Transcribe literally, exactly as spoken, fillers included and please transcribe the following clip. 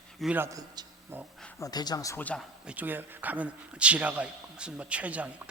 위라든지 뭐 대장, 소장 이쪽에 가면 지라가 있고 무슨 뭐 췌장 있고.